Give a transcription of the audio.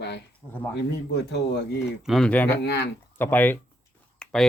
ไป มีเบอร์โทรกี่ พนักงาน ก็ไป